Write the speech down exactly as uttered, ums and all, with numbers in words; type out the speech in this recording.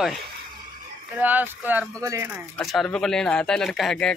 यार उसको अरब को लेना है। अच्छा, अरब को लेना आया था। लड़का है।